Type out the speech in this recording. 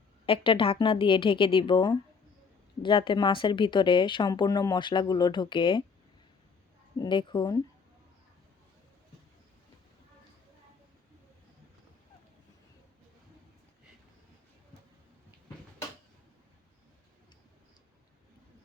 একটা ঢাকনা দিয়ে ঢেকে দিব যাতে মাছের ভিতরে সম্পূর্ণ মশলাগুলো ঢোকে। দেখুন,